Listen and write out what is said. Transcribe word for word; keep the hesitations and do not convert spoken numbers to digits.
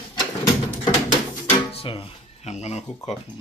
So I'm gonna hook up.